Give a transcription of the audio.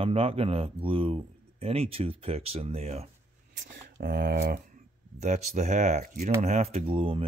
I'm not going to glue any toothpicks in there. That's the hack. You don't have to glue them.